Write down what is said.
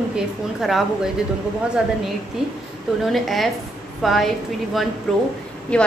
उनके फ़ोन ख़राब हो गए थे तो उनको बहुत ज़्यादा नीड थी, तो उन्होंने F521 Pro ये।